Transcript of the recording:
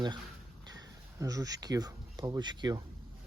Жучків, павучків.